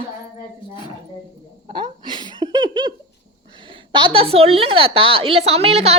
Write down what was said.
தாத்தா சொல்லுங்க தாத்தா. இல்லை சமையலுக்கு.